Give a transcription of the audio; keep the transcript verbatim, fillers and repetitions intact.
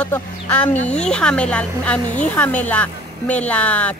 A mi hija me la, a mi hija me la, me la.